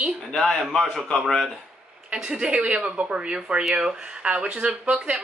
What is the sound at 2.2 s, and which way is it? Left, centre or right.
A woman's voice, right.